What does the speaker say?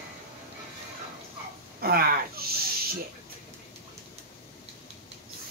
Ah, shit.